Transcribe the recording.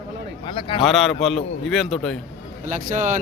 ఆరు పళ్ళు. ఇవి ఎంత ఉంటాయి? లక్ష.